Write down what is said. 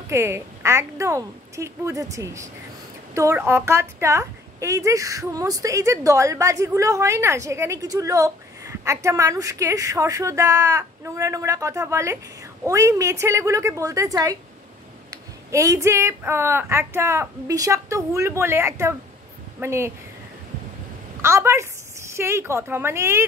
ওকে, একদম ঠিক বুঝেছিস। তোর অকাতটা এই যে সমস্ত এই যে দলবাজিগুলো হয় না, সেখানে কিছু লোক একটা মানুষকে শশদা নোংরা নোংরা কথা বলে, ওই মেয়ে ছেলেগুলোকে বলতে চাই, এই যে একটা বিষাক্ত হুল বলে একটা মানে আবার সেই কথা, মানে।